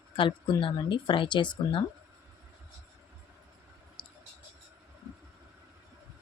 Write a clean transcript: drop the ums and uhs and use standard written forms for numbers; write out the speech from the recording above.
కలుపుకుందామండి, fry చేసుకుందాం.